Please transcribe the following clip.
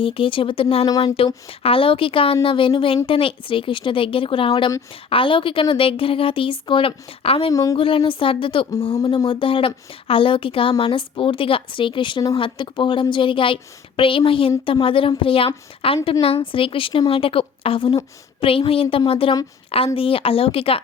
నీకే చెబుతున్నాను అంటూ అలౌకిక అన్న వెంటనే శ్రీకృష్ణ దగ్గరకు రావడం, అలౌకికను దగ్గరగా తీసుకోవడం, ఆమె ముంగురులను సర్దుతూ మోమును ముద్దాడడం, అలౌకిక మనస్ఫూర్తిగా శ్రీకృష్ణను హత్తుకుపోవడం జరిగాయి. ప్రేమ ఎంత మధురం ప్రియా అంటున్న శ్రీకృష్ణ మాటకు అవును ప్రేమ ఎంత మధురం అంది అలౌకిక.